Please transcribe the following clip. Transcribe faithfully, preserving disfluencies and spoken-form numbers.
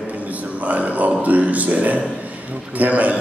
Hepinizin malum olduğu üzere temel.